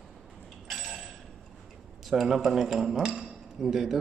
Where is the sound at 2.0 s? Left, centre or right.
Centre.